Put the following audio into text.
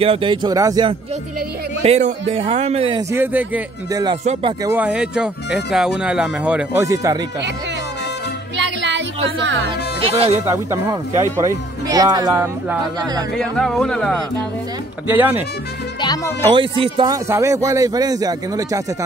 Te he dicho gracias. Yo sí le dije. Pero déjame decirte que de las sopas que vos has hecho, esta es una de las mejores. Hoy sí está rica. La Gladys, mamá. Es que estoy a dieta, agüita mejor. ¿Qué hay por ahí? La que ella andaba, una, la tía Yane. Te amo, Gladys. Hoy sí está. ¿Sabes cuál es la diferencia? Que no le echaste tanto.